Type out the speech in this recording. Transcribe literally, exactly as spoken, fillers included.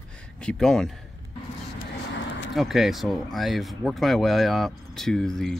Keep going. Okay, so I've worked my way up to the